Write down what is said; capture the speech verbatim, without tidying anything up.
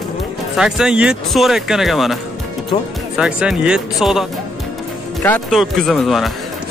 Sakson yetti so'rayotgan ekan mana. Sakson yetti savdo. Katta ho'kizimiz mana.